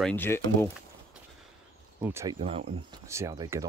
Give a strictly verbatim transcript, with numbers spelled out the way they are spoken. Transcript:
Arrange it and we'll we'll take them out and see how they get on.